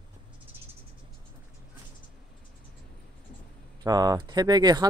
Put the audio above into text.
자, 태백의 한.